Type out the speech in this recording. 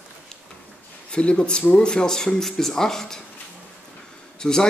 Philipper 2, Vers 5 bis 8. So sei